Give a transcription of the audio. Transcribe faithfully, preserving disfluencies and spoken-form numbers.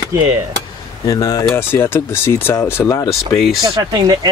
Yeah. And uh, y'all see, I took the seats out. It's a lot of space. Because I think the